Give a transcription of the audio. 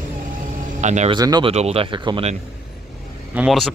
And there is another double-decker coming in. And what a